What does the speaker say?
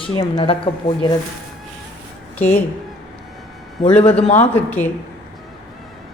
விஷயம் நடக்கப் போகிறது. கேள், முழுவதுமாக கேள்.